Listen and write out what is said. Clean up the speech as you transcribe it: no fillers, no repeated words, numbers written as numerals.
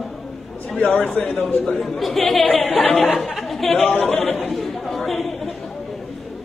She be already saying those things. No.